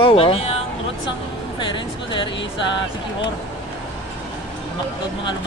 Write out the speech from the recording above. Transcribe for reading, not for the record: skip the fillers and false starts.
Bali, ang roots sang parents ko, sir, is Siquijor. Mactod mga.